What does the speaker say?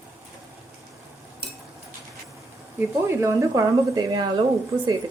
இப்போது இதில் வந்து குழம்புக்கு தேவையான அளவு உப்பு சேர்த்து.